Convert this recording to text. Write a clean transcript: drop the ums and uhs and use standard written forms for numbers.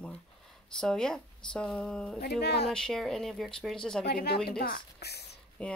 More. So yeah, so if you want to share any of your experiences, have you been doing this? Box? Yeah.